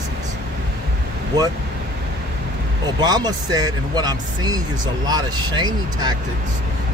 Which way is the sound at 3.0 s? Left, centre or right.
Centre.